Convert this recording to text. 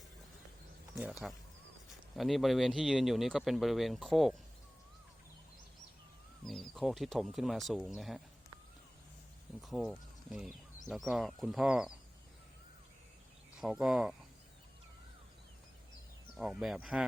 นี่แหละครับ อันนี้บริเวณที่ยืนอยู่นี้ก็เป็นบริเวณโคก นี่โคกที่ถมขึ้นมาสูงนะฮะ เป็นโคกนี่แล้วก็คุณพ่อ เขาก็ ออกแบบห้าง